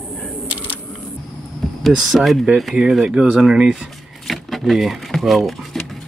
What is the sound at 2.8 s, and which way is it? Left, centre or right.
Speech, centre.